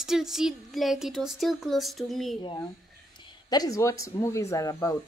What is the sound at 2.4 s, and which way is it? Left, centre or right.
Speech, centre.